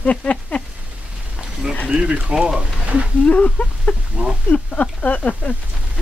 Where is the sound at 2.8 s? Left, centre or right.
Right.